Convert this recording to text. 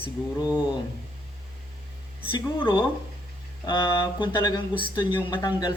Siguro, kung talagang gusto niyong matanggal.